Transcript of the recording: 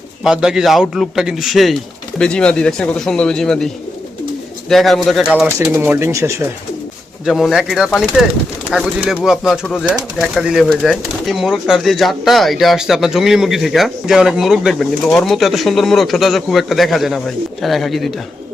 বাদ বাকি যে আউটলুকটা কিন্তু সেই বেজি মাদি, দেখছেন কত সুন্দর বেজি মাদি, দেখার মতো একটা কালার আসছে কিন্তু মল্টিং শেষ হয়ে। যেমন 1 লিটার পানিতে কাগজি লেবু আপনার ছোট যায়, একটা দিলে হয়ে যায়। এই মোরগটার যে জাতটা, এটা আসছে আপনার জঙ্গলি মুরগি থেকে। যে অনেক মোরগ দেখবেন, কিন্তু ওর মতো এত সুন্দর মোরগ সচরাচর খুব একটা দেখা যায় না ভাই। চায়না খাকি দুইটা।